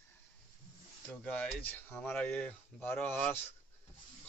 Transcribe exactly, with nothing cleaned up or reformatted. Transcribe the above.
तो गाइज हमारा ये बारह हास।